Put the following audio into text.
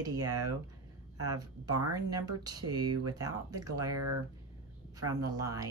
Video of barn number 2 without the glare from the light.